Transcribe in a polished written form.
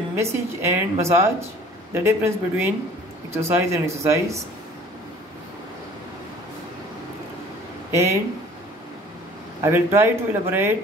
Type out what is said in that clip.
Massage and massage, the difference between exercise and exercise, and I will try to elaborate.